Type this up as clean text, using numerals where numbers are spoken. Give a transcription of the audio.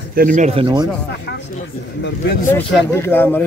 Tanemmirt-nwen. Rebbi ad yesseɣzef Rebbi deg leɛmer.